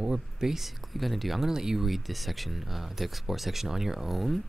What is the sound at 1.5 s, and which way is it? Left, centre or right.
Speech, centre.